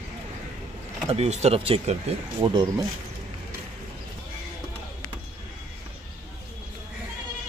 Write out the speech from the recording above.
अभी उस तरफ चेक करते हैं वो डोर में।